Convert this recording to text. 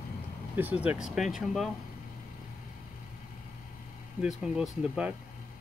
This is the expansion valve. This one goes in the back.